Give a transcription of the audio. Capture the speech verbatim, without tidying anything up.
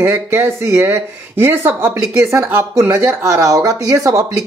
है, कैसी है, ये सब एप्लीकेशन आपको नजर आ रहा होगा। तो ये सब एप्लीकेशन।